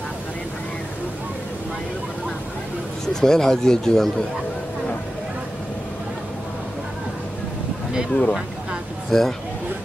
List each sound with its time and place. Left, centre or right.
3.1 s speech: centre
8.1 s speech: centre